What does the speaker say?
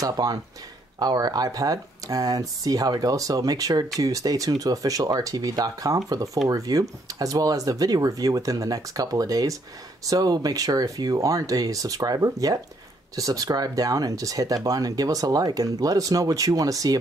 Up on our iPad and see how it goes. So make sure to stay tuned to officialrtv.com for the full review, as well as the video review within the next couple of days. So make sure if you aren't a subscriber yet, to subscribe down and just hit that button and give us a like and let us know what you want to see.